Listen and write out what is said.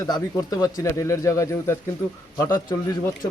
দাবি করতে পারছি না রেলের জায়গায় যেহেতু, কিন্তু হঠাৎ 40 বছর।